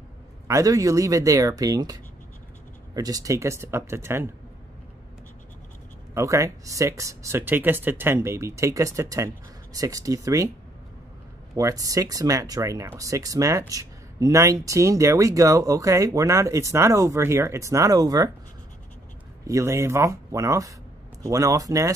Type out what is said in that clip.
Either you leave it there, pink, or just take us up to 10. Okay, 6. So take us to 10, baby. Take us to 10. 63. We're at 6 match right now. 6 match. 19. There we go. Okay, we're not, it's not over here. It's not over. 11. One off. One off nest.